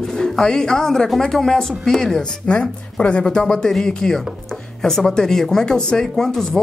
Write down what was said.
Aí, ah, André, como é que eu meço pilhas, né? Por exemplo, eu tenho uma bateria aqui, ó. Essa bateria, como é que eu sei quantos volts